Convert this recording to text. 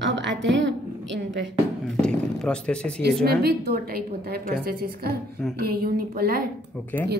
अब आते हैं इन पे। ठीक है, प्रोस्थेसिस ये जो है भी दो टाइप होता है प्रोस्थेसिस का, ये यूनिपोलर, ओके, ये।